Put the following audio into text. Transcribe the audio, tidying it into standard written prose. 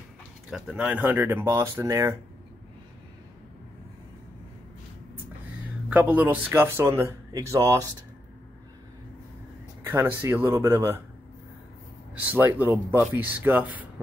Got the 900 embossed in there. A couple little scuffs on the exhaust. Kind of see a little bit of a slight little buffy scuff.